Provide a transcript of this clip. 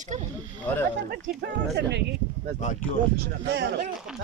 Are, are.